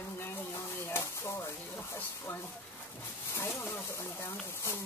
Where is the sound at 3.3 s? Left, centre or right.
Left.